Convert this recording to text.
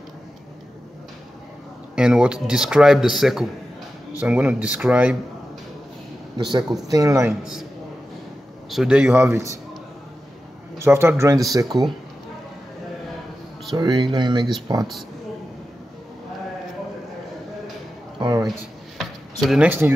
And what? Describe the circle. So I'm going to describe the circle, thin lines. So there you have it. So after drawing the circle, sorry, let me make this part. All right. So the next thing you